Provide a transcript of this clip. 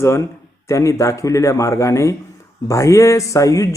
जण त्यांनी दाखविलेल्या मार्गाने बाह्य सायुज्य.